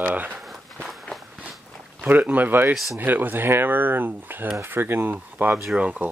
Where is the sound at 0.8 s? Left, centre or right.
Centre.